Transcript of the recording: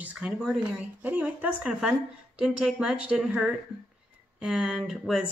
Just kind of ordinary. But anyway, that was kind of fun. Didn't take much, didn't hurt, and was